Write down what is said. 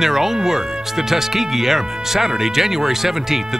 Their own words, the Tuskegee Airmen, Saturday, January 17th at